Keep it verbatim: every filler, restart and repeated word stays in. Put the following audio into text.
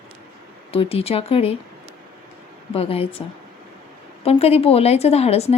तो तिच्याकडे बघायचा, पण कधी बोलायचं धाडस नाही.